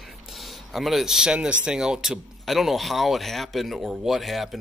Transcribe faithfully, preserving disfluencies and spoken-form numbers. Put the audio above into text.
I'm gonna send this thing out to, I don't know how it happened or what happened.